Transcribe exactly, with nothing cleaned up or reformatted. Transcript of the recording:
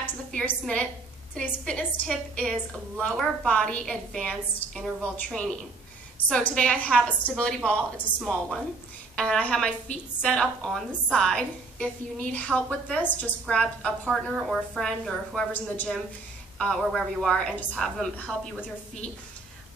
To the Fierce Minute. Today's fitness tip is lower body advanced interval training. So today I have a stability ball, it's a small one, and I have my feet set up on the side. If you need help with this, just grab a partner or a friend or whoever's in the gym uh, or wherever you are and just have them help you with your feet.